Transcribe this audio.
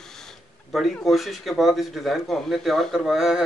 बड़ी कोशिश के बाद इस डिज़ाइन को हमने तैयार करवाया है।